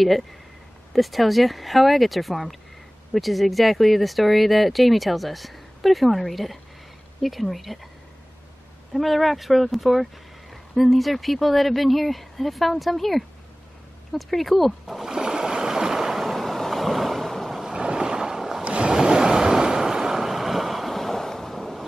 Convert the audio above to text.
It. This tells you how agates are formed, which is exactly the story that Jamie tells us. But if you want to read it, you can read it. Them are the rocks we're looking for. And then these are people that have been here that have found some here. That's pretty cool.